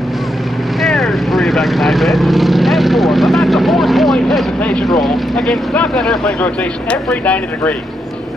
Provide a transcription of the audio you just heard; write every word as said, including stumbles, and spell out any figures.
Here's three back at knife edge. And four, but that's a four-point hesitation roll. Again, stop that airplane's rotation every ninety degrees.